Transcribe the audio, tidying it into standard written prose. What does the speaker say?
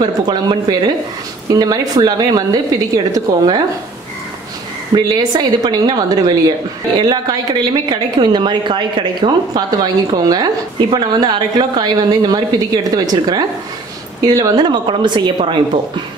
பருப்பு குழம்புன்னு பேர். இந்த மாதிரி ஃபுல்லாகவே வந்து பிதுக்கி எடுத்துக்கோங்க. இப்படி லேசாக இது பண்ணிங்கன்னா வந்துடும் வெளியே. எல்லா காய் கடையிலுமே கிடைக்கும், இந்த மாதிரி காய் கிடைக்கும், பார்த்து வாங்கிக்கோங்க. இப்போ நான் வந்து 1/2 கிலோ காய் வந்து இந்த மாதிரி பிதுக்கி எடுத்து வச்சுருக்கிறேன். இதில் வந்து நம்ம குழம்பு செய்ய போகிறோம். இப்போது.